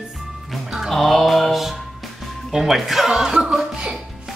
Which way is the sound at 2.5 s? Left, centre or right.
Centre.